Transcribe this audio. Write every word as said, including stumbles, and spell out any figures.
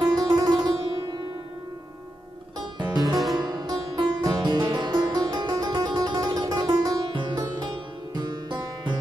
(no speech)